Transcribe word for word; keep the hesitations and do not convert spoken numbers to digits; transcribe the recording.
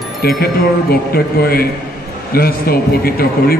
তেখেতৰ বক্তব্যই যথেষ্ট উপকৃত কৰিব।